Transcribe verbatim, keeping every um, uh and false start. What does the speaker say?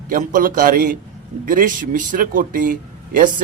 ಕೆಂಪಲಕಾರಿ, Girish ಮಿಶ್ರಕೋಟಿ, S.